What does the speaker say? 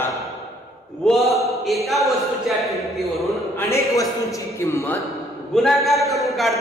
व एका वस्तूच्या किमतीवरून अनेक वस्तूंची किंमत गुणाकार करून काढता.